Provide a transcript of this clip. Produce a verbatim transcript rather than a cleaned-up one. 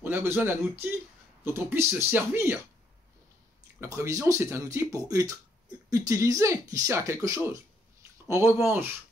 On a besoin d'un outil dont on puisse se servir. La prévision, c'est un outil pour être utilisé, qui sert à quelque chose. En revanche,